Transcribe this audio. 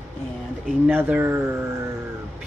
And another